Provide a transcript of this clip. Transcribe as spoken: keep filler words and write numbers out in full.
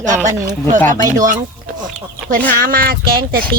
กับอันเพิ่นกับไปดวง เพิ่นหามาแกงแต่ตี